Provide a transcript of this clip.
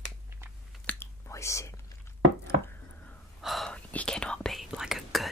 美味しい。 Oh, you cannot beat like a good